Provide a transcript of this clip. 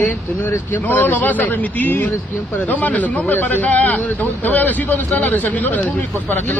Tú no eres quien para No lo vas a remitir. Tú no eres quien para decirme lo que Tómale su nombre para voy a hacer. acá. Te voy a decir dónde está la de servidores públicos para que lo